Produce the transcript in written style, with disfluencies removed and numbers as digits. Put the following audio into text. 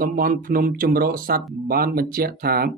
តំបន់ភ្នំជម្រកសត្វបានបញ្ជាក់ថា។